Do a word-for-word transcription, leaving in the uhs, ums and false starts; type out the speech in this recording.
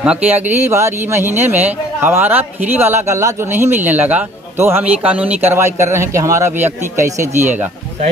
बाकी अगली बार ये महीने में हमारा फ्री वाला गल्ला जो नहीं मिलने लगा तो हम ये कानूनी कार्रवाई कर रहे हैं कि हमारा व्यक्ति कैसे जिएगा।